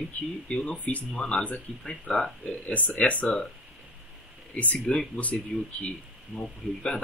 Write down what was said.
Que eu não fiz nenhuma análise aqui para entrar. Esse ganho que você viu aqui não ocorreu de verdade.